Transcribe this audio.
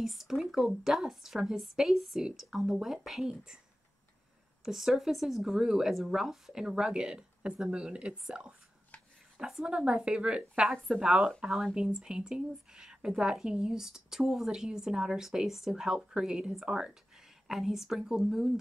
He sprinkled dust from his spacesuit on the wet paint. The surfaces grew as rough and rugged as the moon itself. That's one of my favorite facts about Alan Bean's paintings, is that he used tools that he used in outer space to help create his art. And he sprinkled moon